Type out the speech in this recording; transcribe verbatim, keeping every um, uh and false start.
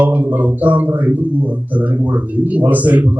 ఉంది. మన ఉత్తరాంధ్ర ఎందుకు అంత వెనుకబడింది? ఎందుకు వలస వెళ్ళిపోతారు?